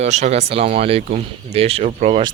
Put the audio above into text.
দর্শক আসসালামু আলাইকুম। দেশ ও প্রবাস।